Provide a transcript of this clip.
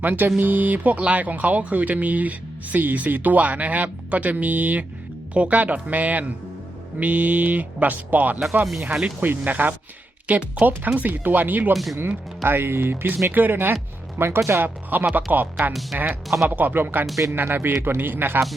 มันจะมีพวกลายของเขาก็คือจะมี 4 ตัวนะครับ ก็จะมี Polka Dot Man มี Bloodsport แล้วก็มี Harley Quinn นะครับ เก็บครบทั้ง 4 ตัวนี้รวมถึงไอ้ Peacemaker ด้วยนะ มันก็จะเอามาประกอบกันนะฮะ เอามาประกอบรวมกันเป็นนานาเบตัวนี้นะครับ